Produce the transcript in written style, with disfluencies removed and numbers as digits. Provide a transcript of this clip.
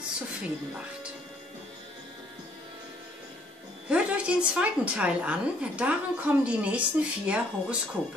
Zufrieden macht. Hört euch den zweiten Teil an, darin kommen die nächsten 4 Horoskope.